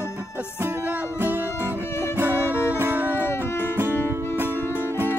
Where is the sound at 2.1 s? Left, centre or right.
Right.